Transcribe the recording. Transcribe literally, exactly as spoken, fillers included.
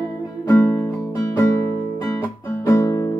(no speech)